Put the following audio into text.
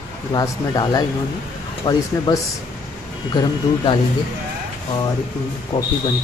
Glass में डाला इन्होंने और इसमें बस गर्म दूध डालेंगे और कॉफ़ी बन।